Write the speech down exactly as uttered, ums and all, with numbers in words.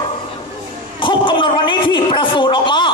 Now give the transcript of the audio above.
ครบกำหนดวันนี้ที่ประสูติออกมา